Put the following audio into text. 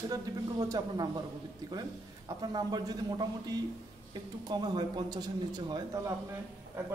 সেটা ডিপেন্ড করবে হচ্ছে আপনার নাম্বার উপর ভিত্তি করে। আপনার নাম্বার যদি মোটামুটি একটু কমে হয়, 50-এর নিচে হয়, তাহলে আপনি একবার।